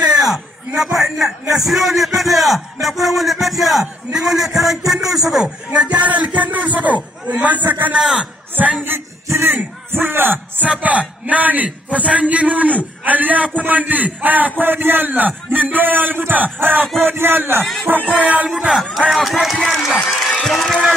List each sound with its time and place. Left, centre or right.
0.0 s a sound: centre
0.9 s a man's voice: centre
5.7 s music: centre
6.0 s a man's voice: right
8.0 s a man's voice: centre
9.8 s a man's voice: right
10.6 s a man's voice: right
17.6 s speech: centre
18.0 s a man's voice: right
18.5 s a man's voice: centre
19.1 s a man's voice: centre
20.0 s a sound: centre
20.4 s a man's voice: centre